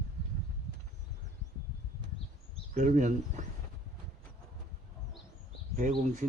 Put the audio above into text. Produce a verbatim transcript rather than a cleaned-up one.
그러면 대공신.